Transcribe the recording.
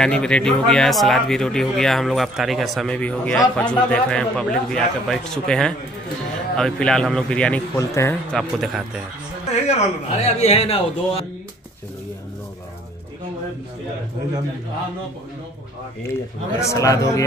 बिरयानी भी रेडी हो गया है, सलाद भी रेडी हो गया। हम लोग अफ्तारी का समय भी हो गया है, खजूर देख रहे हैं, पब्लिक भी आके बैठ चुके हैं। अभी फ़िलहाल हम लोग बिरयानी खोलते हैं तो आपको दिखाते हैं। अरे अभी है ना वो दो। चलो ये हम लोग सलाद हो गया।